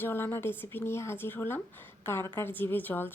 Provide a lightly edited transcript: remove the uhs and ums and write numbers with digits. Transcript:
জল আনা রেসিপি নিয়ে হাজির হলাম। কার কার জিভে জল।